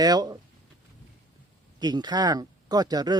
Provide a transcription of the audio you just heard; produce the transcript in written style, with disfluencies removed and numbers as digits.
แล้ว กิ่งข้างก็จะเริ